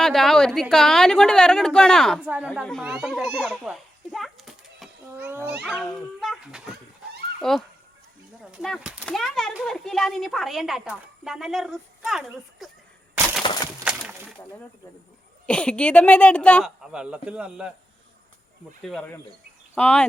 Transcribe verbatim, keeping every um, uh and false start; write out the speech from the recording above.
അതാ ഒരുത്തി കാലും കൊണ്ട് വിറകെടുക്കുവാണോ? സാധനം ഉണ്ട്, അത് മാത്രം തിരക്കി നടക്കുക. ഓ. ദാ, ഞാൻ വിറക് പെറുക്കിയില്ലാന്ന് ഇനി പറയണ്ട കേട്ടോ. ദാ, നല്ല റിസ്ക് ആണ്, റിസ്ക്. ഗീതമ്മ ഇതെടുത്താ. ആ വെള്ളത്തിൽ നല്ല മുട്ടി വിറകുണ്ട്. ആ.